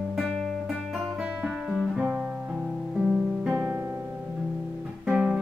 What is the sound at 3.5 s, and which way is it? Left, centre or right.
Music, right.